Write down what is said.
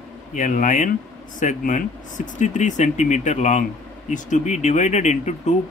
A line segment 63 cm long is to be divided into two